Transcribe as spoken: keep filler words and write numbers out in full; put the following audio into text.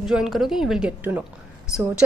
Join करोगे, you will get to know. So.